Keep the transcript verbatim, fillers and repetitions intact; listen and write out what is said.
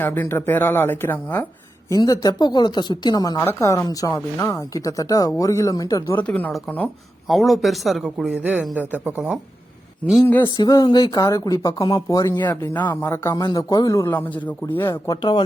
அப்படின்ற பேரால் அழைக்கிறாங்க. இந்த தெப்பக்குளத்தை சுற்றி நம்ம நடக்க ஆரம்பித்தோம் அப்படின்னா கிட்டத்தட்ட ஒரு கிலோமீட்டர் தூரத்துக்கு நடக்கணும். அவ்வளோ பெருசாக இருக்கக்கூடியது இந்த தெப்பக்குளம். நீங்கள் சிவகங்கை காரைக்குடி பக்கமாக போகிறீங்க அப்படின்னா மறக்காமல் இந்த கோவிலூரில் அமைஞ்சிருக்கக்கூடிய கொற்றவாளி.